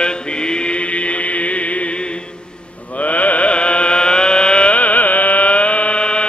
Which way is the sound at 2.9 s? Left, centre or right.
Left.